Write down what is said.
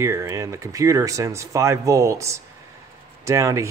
Here, and the computer sends 5 volts down to